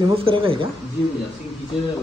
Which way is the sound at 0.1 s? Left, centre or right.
Centre.